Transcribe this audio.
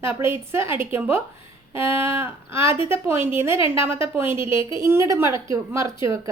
Pleats അടിക്കുമ്പോൾ ആദ്യത്തെ പോയിന്റിൽ നിന്ന് രണ്ടാമത്തെ പോയിന്റിലേക്ക് ഇങ്ങോട്ട് മറിച്ച് വെക്കുക.